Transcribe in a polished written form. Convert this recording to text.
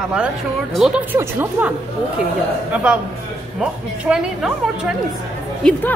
A lot of church. A lot of church, not one. Okay, yeah. About more, 20, no more 20. In.